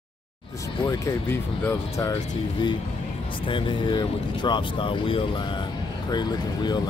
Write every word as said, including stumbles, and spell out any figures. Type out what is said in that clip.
It's your boy K B from Dubs and Tires T V, standing here with the Dropstar wheel line, crazy looking wheel line.